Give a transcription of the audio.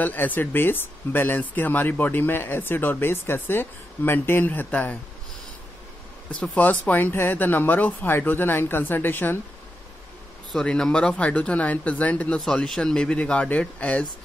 Acid base balance की हमारी body में एसिड और बेस कैसे मेंटेन रहता है। इसमें फर्स्ट पॉइंट है the number of hydrogen ion concentration, sorry, number of hydrogen ion present in the solution may be regarded as।